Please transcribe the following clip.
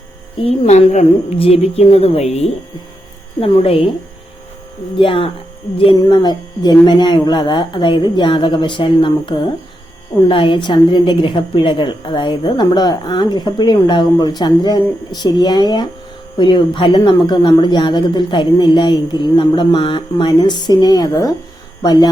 ഈ മന്ത്രം ജപിക്കുന്നത് വഴി നമ്മുടെ ജന്മനായുള്ള, അതായത് ജാതകവശാൽ നമുക്ക് ഉണ്ടായ ചന്ദ്രന്റെ ഗ്രഹപ്പിഴകൾ, അതായത് നമ്മുടെ ആ ഗ്രഹപ്പിഴ ഉണ്ടാകുമ്പോൾ ചന്ദ്രൻ ശരിയായ ഒരു ഫലം നമുക്ക് നമ്മുടെ ജാതകത്തിൽ തരുന്നില്ല എങ്കിൽ നമ്മുടെ മനസ്സിനെ അത്.